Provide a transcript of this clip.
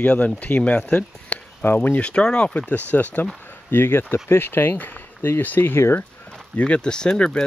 Together in T method. When you start off with this system, you get the fish tank that you see here. You get the cinder bed.